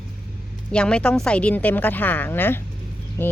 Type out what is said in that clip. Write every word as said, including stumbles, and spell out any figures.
ยังไม่ต้องใส่ดินเต็มกระถางนะ